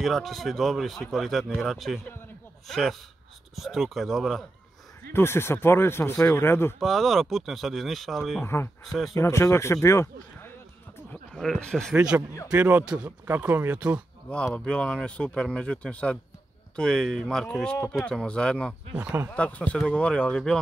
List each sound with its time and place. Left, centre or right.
0.0 s speech: centre
5.1 s speech: left
6.8 s speech: centre
9.1 s speech: left
11.4 s speech: centre
11.9 s speech: centre
13.3 s speech: right
14.3 s speech: centre